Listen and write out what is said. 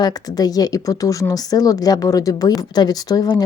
Дає і потужну силу для боротьби та відстоювання.